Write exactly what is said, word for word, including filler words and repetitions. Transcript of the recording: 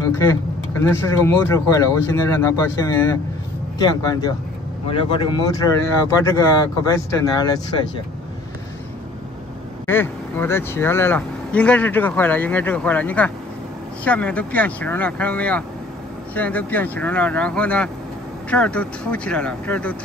OK，可能是这个 motor 坏了，我现在让他把下面电关掉。我来把这个 motor 呃，把这个 capacitor 拿来测一下。哎，我它取下来了，应该是这个坏了，应该这个坏了。你看，下面都变形了，看到没有？现在都变形了，然后呢，这儿都凸起来了，这儿都。